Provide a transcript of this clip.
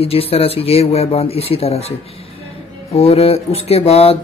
जिस तरह से ये हुआ है बंद, इसी तरह से। और उसके बाद।